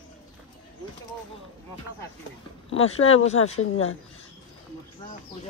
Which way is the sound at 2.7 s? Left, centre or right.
Left.